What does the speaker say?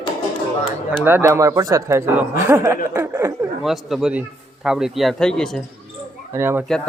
અને દાદા અમારે પ્રસાદ ખાય છે. તો મસ્ત બધી થાબડી તૈયાર થઈ ગઈ છે. અને આમાં કહેતા.